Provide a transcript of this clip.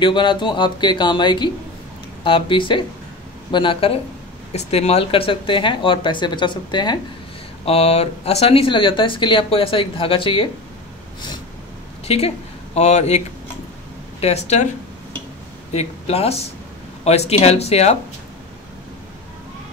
Video बनाता हूँ, आपके काम आएगी। आप भी इसे बनाकर इस्तेमाल कर सकते हैं और पैसे बचा सकते हैं और आसानी से लग जाता है। इसके लिए आपको ऐसा एक धागा चाहिए, ठीक है, और एक टेस्टर, एक प्लास, और इसकी हेल्प से आप।